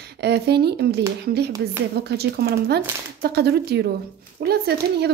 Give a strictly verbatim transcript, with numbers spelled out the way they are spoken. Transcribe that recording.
آه ثاني مليح مليح بزاف. دوكا تجيكم رمضان تقدروا ديروه. ولا ثاني. هذوك.